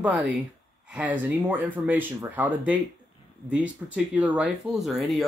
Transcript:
Anybody has any more information for how to date these particular rifles or any